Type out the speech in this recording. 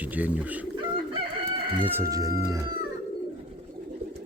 Dzień już. Niecodziennie.